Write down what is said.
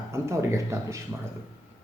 ಅಂತ ಅವ್ರಿಗೆ ಎಸ್ಟಾಬ್ಲಿಷ್ ಮಾಡೋದು.